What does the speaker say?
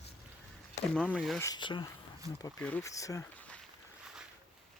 I mamy jeszcze na papierówce.